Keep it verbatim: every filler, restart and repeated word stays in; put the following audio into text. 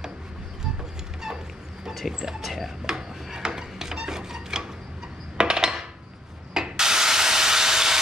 Take that tab off.